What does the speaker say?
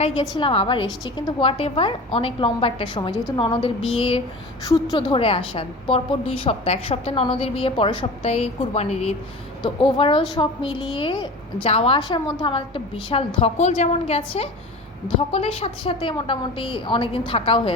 গেছিলাম, আবার এসছি, কিন্তু what ever অনেক লম্বা একটা সময়, যেহেতু ননদের বিয়ের সূত্র ধরে আসা, পরপর 2 সপ্তাহ, এক সপ্তাহে ননদের বিয়ে, পরের সপ্তাহে কুরবানির ঈদ। তো ওভারঅল সব মিলিয়ে যাওয়া আসার মধ্যে আমার একটা বিশাল ধকল যেমন গেছে, ধকলের সাথে সাথে মোটামুটি অনেকদিন থাকাও হয়েছে।